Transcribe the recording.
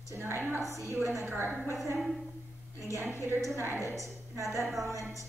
Did I not see you in the garden with him?" And again Peter denied it, and at that moment